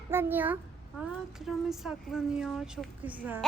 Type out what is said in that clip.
Saklanıyor. Aa, Kuromi saklanıyor. Çok güzel.